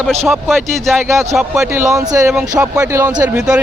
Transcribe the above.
সব কয়টি জায়গা, সব কয়টি লঞ্চের এবং সব কয়টি লঞ্চের ভিতরে।